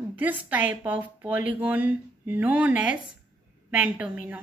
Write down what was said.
This type of polygon known as pentomino.